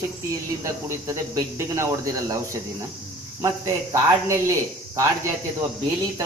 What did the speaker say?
ಶಕ್ತಿ ಎಲ್ಲಿಂದ ಕುಡಿತದೆ? ಬೆಡ್ಡಿಗೆ ನಾವು ಹೊಡೆದಿರಲ್ಲ ಔಷಧಿನ. ಮತ್ತೆ ಕಾಡಿನಲ್ಲಿ ಕಾಡು ಜಾತಿ ಅಥವಾ ಬೇಲಿ.